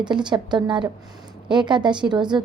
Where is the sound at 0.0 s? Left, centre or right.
Centre.